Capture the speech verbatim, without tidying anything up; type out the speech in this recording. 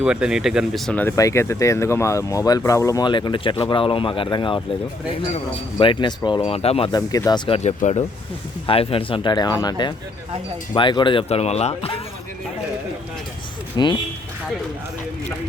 పెడితే నీట్గా కనిపిస్తున్నది. పైకి ఎత్తితే ఎందుకో మా మొబైల్ ప్రాబ్లమో లేకుంటే చెట్ల ప్రాబ్లమో మాకు అర్థం కావట్లేదు. బ్రైట్నెస్ ప్రాబ్లం అంట మా దమ్కి దాస్ గారు చెప్పాడు. హాయ్ ఫ్రెండ్స్ అంటాడు ఏమన్నా అంటే, బాయ్ కూడా చెప్తాడు మళ్ళా. ఉం?